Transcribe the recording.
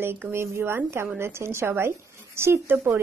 আলাইকুম এভরিওয়ান, কেমন আছেন সবাই? শীত তো পড়ে।